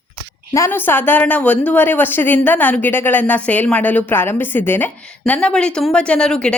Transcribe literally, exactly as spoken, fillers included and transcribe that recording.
ನಾನು ಸಾಧಾರಣ ಒಂದೂವರೆ ವರ್ಷದಿಂದ ನಾನು ಗಿಡಗಳನ್ನು ಸೇಲ್ ಮಾಡಲು ಪ್ರಾರಂಭಿಸಿದ್ದೇನೆ. ನನ್ನ ಬಳಿ ತುಂಬ ಜನರು ಗಿಡ.